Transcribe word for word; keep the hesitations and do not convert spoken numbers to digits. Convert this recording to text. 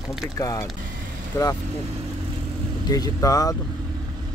Complicado. Tráfego interditado.